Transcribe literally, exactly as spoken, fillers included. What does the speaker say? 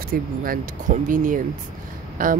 Comfortable and convenient. Um,